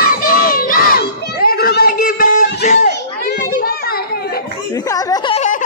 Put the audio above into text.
1 रुपए की पेप्सी।